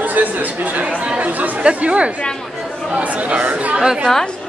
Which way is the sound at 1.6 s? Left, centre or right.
Right.